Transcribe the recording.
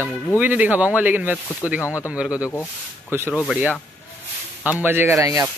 Movie नहीं दिखा पाऊंगा लेकिन मैं खुद को दिखाऊंगा, तुम मेरे को देखो, खुश रहो, बढ़िया, हम मजे कराएंगे आपको।